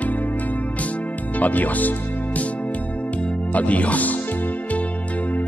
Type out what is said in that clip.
Adiós. Adiós.